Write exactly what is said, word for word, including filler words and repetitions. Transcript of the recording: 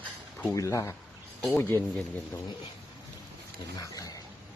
พูลวิลล่า โอ้เย็นเย็นเย็นตรงนี้ เย็นมากเลย